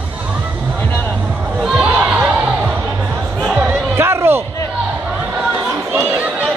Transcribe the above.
Carro.